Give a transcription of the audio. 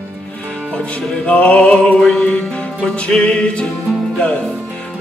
5 shilling a week for cheating death.